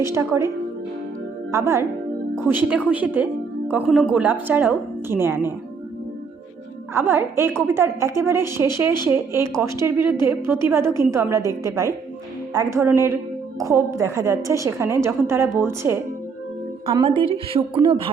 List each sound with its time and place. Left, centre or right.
0.1 s a woman's voice: centre
6.9 s a woman's voice: centre
16.9 s a woman's voice: right